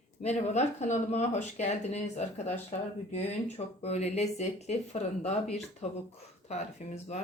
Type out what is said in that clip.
Merhabalar, kanalıma hoş geldiniz arkadaşlar. Bugün çok böyle lezzetli fırında bir tavuk tarifimiz var.